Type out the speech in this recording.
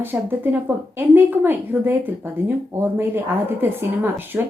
ശബ്ദത്തിനൊപ്പം എന്നേക്കുമായി ഹൃദയത്തിൽ പതിഞ്ഞു. ഓർമ്മയിലെ ആദ്യത്തെ സിനിമ വിഷ്വൽ.